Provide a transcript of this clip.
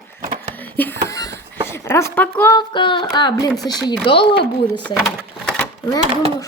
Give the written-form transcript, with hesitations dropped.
Распаковка. А, блін, це ще й довго буде сьогодні. Ну, я думаю,